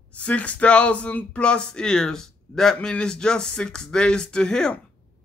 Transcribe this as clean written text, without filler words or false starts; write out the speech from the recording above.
6,000 plus years, that means it's just 6 days to him.